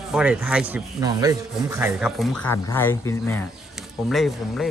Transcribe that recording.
บ่ได้ถ่ายคลิปน้องเลย ผมไข่ครับ ผมขานถ่ายพี่แม่ ผมเลย